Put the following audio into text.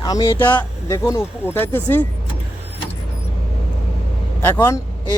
আমি এটা দেখুন উঠাইতেছি। এখন।